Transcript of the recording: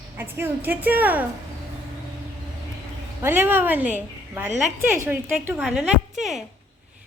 আজকে উঠেছো? বলে বাবালে, ভালো লাগছে? শরীরটা একটু ভালো লাগছে?